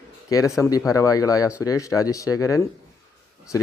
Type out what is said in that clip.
കേരസമിതി ഭാരവാഹികളായ സുരേഷ്, രാജശേഖരൻ.